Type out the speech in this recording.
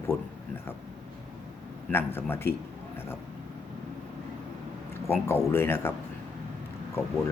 พลนะครับ นั่งสมาธินะครับ ของเก่าเลยนะครับ เก่าโบราณ